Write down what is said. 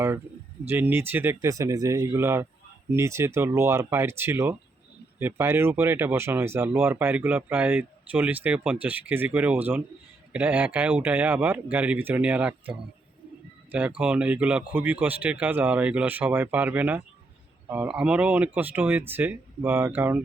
আর যে নিচে দেখতেছেন, এই যে এইগুলার নিচে তো লোয়ার পায়ের ছিল, এই পায়ের উপরে এটা বসানো হয়েছে। আর লোয়ার পায়েরগুলো প্রায় 40 থেকে 50 কেজি করে ওজন, এটা একাই উঠাইয়া আবার গাড়ির ভিতরে নিয়ে রাখতে হয়। তো এখন এইগুলা খুবই কষ্টের কাজ, আর এইগুলা সবাই পারবে না। আর আমারও অনেক কষ্ট হয়েছে, বা কারণ।